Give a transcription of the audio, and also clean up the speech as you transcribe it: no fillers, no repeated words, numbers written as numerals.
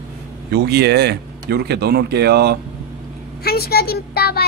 여기에 요렇게 넣어 놓을게요. 1시간 있다.